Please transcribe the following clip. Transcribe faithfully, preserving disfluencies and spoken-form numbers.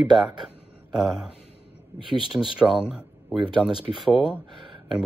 Back, uh, Houston strong. We've done this before. And